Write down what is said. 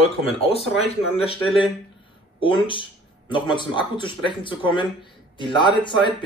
Vollkommen ausreichend an der Stelle. Und nochmal zum Akku zu sprechen zu kommen, die Ladezeit